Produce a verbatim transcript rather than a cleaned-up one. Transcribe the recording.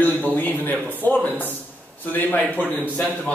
Really believe in their performance, so they might put an incentive on.